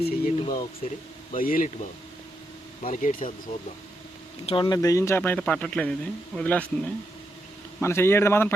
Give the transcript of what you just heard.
చెయ్యట్టు బావ ఒకసారి బావ, ఏలిట్టు బావ, మనకేటి చేద్దాం చూద్దాం. చూడండి, దెయ్యం చేప అయితే పట్టట్లేదు, ఇది వదిలేస్తుంది. మన చెయ్యి మాత్రం.